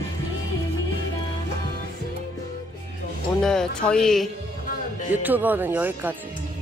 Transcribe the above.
오늘 저희 유튜버는 여기까지.